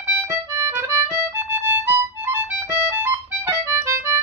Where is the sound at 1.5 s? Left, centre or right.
Right.